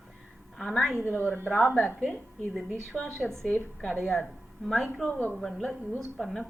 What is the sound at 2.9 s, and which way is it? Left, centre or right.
Speech, centre.